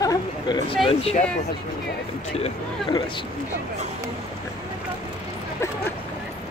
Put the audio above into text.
Congratulations. Thank you. Thank you. Congratulations.